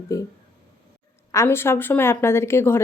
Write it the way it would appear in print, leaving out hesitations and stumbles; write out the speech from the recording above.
আমি সবসময় আপনাদেরকে ঘরে।